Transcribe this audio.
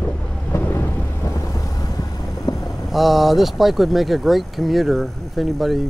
This bike would make a great commuter if anybody